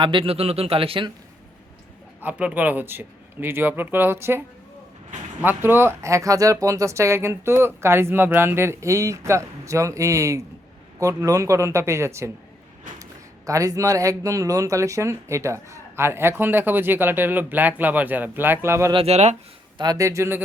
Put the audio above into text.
Update নতুন নতুন collection upload করা হচ্ছে, ভিডিও আপলোড করা হচ্ছে। মাত্র 1050 টাকায় কিন্তু কারিজমা ব্র্যান্ডের এই লোন কটনটা পেয়ে যাচ্ছেন। কারিজমার একদম লোন কালেকশন এটা। আর এখন দেখাবো যে কালারটা হলো ব্ল্যাক লাভার, যারা ব্ল্যাক লাভাররা যারা তাদের জন্য।